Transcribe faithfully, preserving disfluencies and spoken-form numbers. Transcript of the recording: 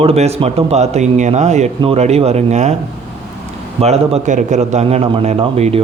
Road base மட்டும் பார்த்தீங்கன்னா எட்நூறு அடி வருங்க. வலது பக்கம் இருக்கிறது தாங்க நம்ம நிலம். வீடியோ.